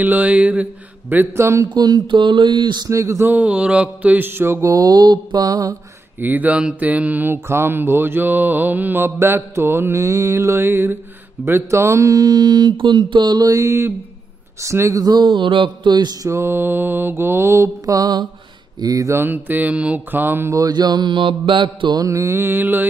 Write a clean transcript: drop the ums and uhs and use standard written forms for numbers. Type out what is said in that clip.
Nilair Vritam Kuntalai Snigdho Raktaisya Gopa Idante Mukham Bhojam Avyakto Nilair Vritam Kuntalai Snigdho Raktaisya Gopa Idante Mukham Bhojam Avyakto Nilair.